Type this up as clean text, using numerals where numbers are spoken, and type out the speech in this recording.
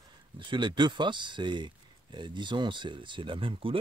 Sur les deux faces, c'est, disons, c'est la même couleur.